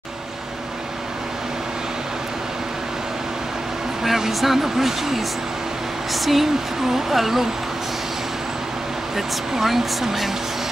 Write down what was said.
The Verrazano Bridge is seen through a loop that's pouring cement.